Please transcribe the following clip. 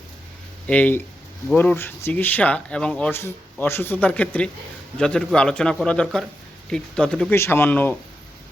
এই গরুর চিকিৎসা এবং অসুস্থতার ক্ষেত্রে যতটুকু আলোচনা করা দরকার, ঠিক ততটুকুই সামান্য।